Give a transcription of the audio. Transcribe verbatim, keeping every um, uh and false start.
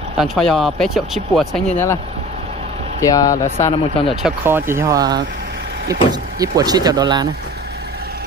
Tàn cho yo bé triệu chip bùa xanh như thế là thì là xa nó một con giờ chắc kho thì họ ít bùa ít bùa chi cho đô la này.